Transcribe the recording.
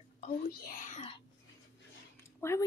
Oh yeah. Why are we